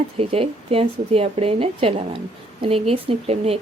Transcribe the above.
થઈ જાય ત્યાં સુધી આપણે એને ચલાવવાનું અને ગેસની ફ્લેમને.